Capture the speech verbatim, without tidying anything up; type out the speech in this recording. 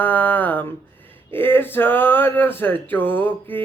એ સરસ ચોકી.